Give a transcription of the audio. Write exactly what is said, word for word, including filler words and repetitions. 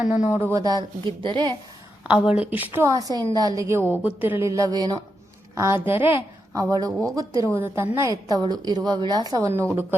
ನೋಡುವುದಾಗಿದ್ದರೆ ಅವಳು ಇಷ್ಟು ಆಸೆಯಿಂದ ಅಲ್ಲಿಗೆ ಹೋಗುತ್ತಿರಲಿಲ್ಲವೇನೋ. ಆದರೆ ಅವಳು ಹೋಗುತ್ತಿರುವುದು ತನ್ನ ಹೆತ್ತವಳು ಇರುವ ವಿಳಾಸವನ್ನು ಹುಡುಕಲು.